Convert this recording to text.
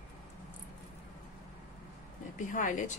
Bir hayli.